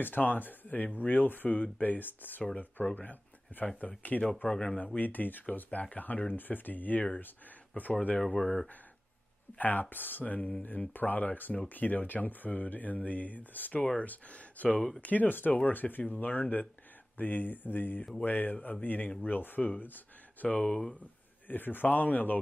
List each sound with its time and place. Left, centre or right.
0.2 s speech: left
2.4 s speech: left
4.1 s speech: left
4.9 s speech: left
8.3 s speech: left
9.6 s speech: left
20.6 s speech: left
21.5 s speech: left